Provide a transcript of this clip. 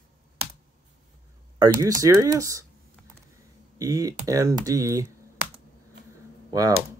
Are you serious? END. Wow.